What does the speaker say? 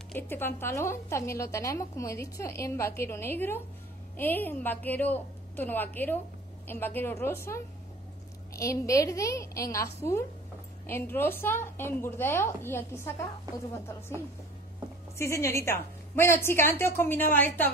Este pantalón también lo tenemos, como he dicho, en vaquero negro, en vaquero tono vaquero, en vaquero rosa, en verde, en azul, en rosa, en burdeo, y aquí saca otro pantaloncillo. Sí, señorita. Bueno, chicas, antes os combinaba esta.